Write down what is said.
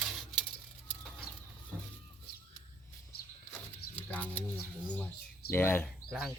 กลางนี่มาเดี๋ยวมา เดี๋ยว ล้าง